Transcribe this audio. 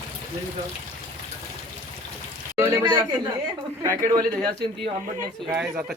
पॅकेटवाली दही असेल ती आंबट नसेल. काय आता.